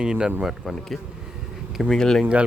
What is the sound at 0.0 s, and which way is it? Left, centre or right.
Speech, centre.